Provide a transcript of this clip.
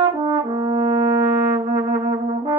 (no speech)